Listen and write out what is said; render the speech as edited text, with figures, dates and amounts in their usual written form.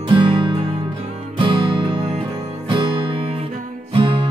했던 꿈 너의 두 손에 넘쳐.